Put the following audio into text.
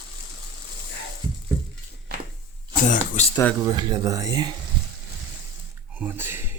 Так, ось так виглядає. От.